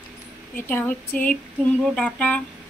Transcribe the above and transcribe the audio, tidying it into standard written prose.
এটা হচ্ছে কুমড়ো ডাঁটা।